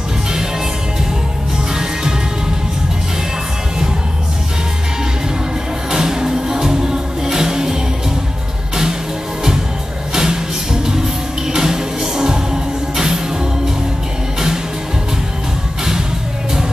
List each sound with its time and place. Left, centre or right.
1.7 s music: centre
5.9 s music: right
10.1 s music: right